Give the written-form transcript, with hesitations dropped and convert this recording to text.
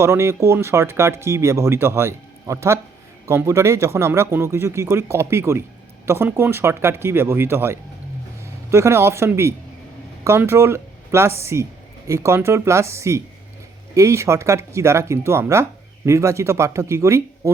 করণে কোন shortcut key ব্যবহৃত হয়? অর্থাৎ কম্পিউটারে যখন আমরা কোনো কিছু কী করি, কপি করি, তখন কোন শর্টকাট কি ব্যবহৃত হয়? তো এখানে option B, Control+C। এই Control+C এই শর্টকাট কি দ্বারা কিন্তু আমরা নির্বাচিত পাঠ্য কী করি?